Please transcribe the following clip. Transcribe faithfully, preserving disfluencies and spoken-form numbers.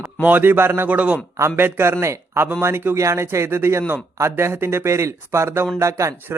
മോദി ഭരണകൂടവും അംബേദ്കറിനെ അപമാനിക്കുകയാണ് ചെയ്തത് എന്നും അദ്ദേഹത്തിന്റെ പേരിൽ സ്പർദ്ധ ഉണ്ടാക്കാൻ.